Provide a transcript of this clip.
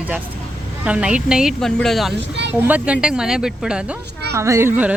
ಜಾಸ್ತಿ. ನಾವು night night ಬಂದ್ಬಿಡೋದು, 9 ಗಂಟೆಗೆ ಮನೆ ಬಿಟ್ಬಿಡೋದು, ಆಮೇಲೆ ಇಲ್ಲಿ ಬರೋದು.